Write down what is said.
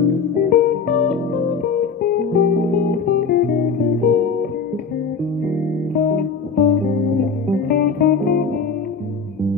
(no speech)